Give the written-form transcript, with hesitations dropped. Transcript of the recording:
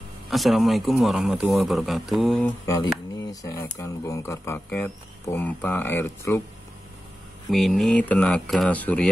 Assalamualaikum warahmatullahi wabarakatuh. Kali ini saya akan bongkar paket pompa air celup mini tenaga surya.